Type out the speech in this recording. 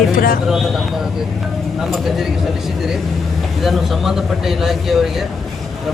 ಪತ್ರವನ್ನು ನಮ್ಮ ಕಚೇರಿಗೆ ಸಲ್ಲಿಸಿದ್ದೀರಿ. ಇದನ್ನು ಸಂಬಂಧಪಟ್ಟ ಇಲಾಖೆಯವರಿಗೆ.